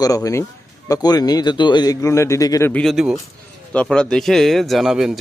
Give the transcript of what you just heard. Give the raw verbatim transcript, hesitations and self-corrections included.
করা হয়নি বা করিনি, যেহেতু এগুলো নিয়ে ডেডিকেটেড ভিডিও দিব, তো আপনারা দেখে জানাবেন।